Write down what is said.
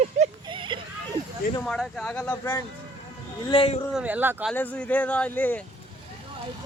ಏನು ಮಾಡಕ್ ಆಗಲ್ಲ ಫ್ರೆಂಡ್ಸ್. ಇಲ್ಲೇ ಇವರು ಎಲ್ಲ ಕಾಲೇಜು ಇದೆ ಅದ ಇಲ್ಲಿ.